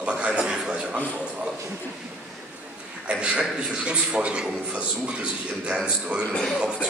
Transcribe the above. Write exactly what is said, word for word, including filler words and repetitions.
Aber keine hilfreiche Antwort war. Eine schreckliche Schlussfolgerung versuchte sich in Dans dröhnendem Kopf zu